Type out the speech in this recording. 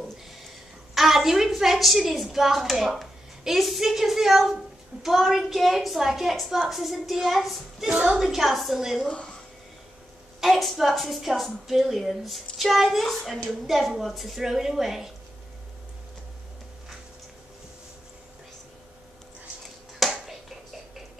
Our new invention is Bop It. Are you sick of the old boring games like Xboxes and DS? This only costs a little. Xboxes cost billions. Try this and you'll never want to throw it away.